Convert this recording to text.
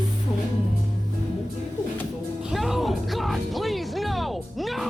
없어. 뭐가 1도 없어. No! God, please, no! No!